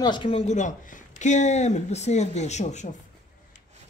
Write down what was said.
كما نقولوها كامل بال CRD. شوف شوف.